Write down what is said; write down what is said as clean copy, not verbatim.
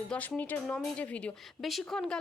10 মিনিটের 9 মিনিটের ভিডিও, বেশিক্ষণ গেল।